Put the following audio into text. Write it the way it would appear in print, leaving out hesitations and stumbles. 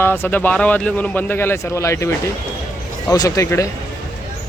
सध्या 12 वाजले म्हणून बंद केलं आहे सर्व लाईटी बिटी. पाहू शकता इकडे.